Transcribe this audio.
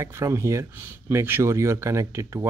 From here, make sure you are connected to